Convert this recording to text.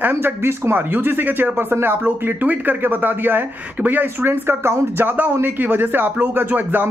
M Jagdish Kumar UGC के chairperson ने आप लोगों के लिए ट्वीट करके बता दिया है कि भैया स्टूडेंट्स का काउंट ज्यादा होने की वजह से आप लोगों का जो एग्जाम